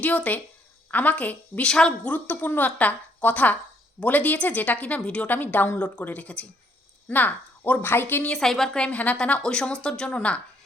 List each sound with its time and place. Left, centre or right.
0.0 s a woman's voice: left
1.7 s a woman's voice: centre
2.1 s a woman's voice: left
5.3 s a woman's voice: left
7.1 s a woman's voice: left
8.3 s a woman's voice: centre